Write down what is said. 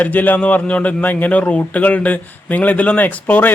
പരിചയമില്ല എന്ന് പറഞ്ഞുകൊണ്ട് ഇന്ന് ഇങ്ങനെ റൂട്ടുകളുണ്ട്, നിങ്ങൾ ഇതിലൊന്ന് എക്സ്പ്ലോർ.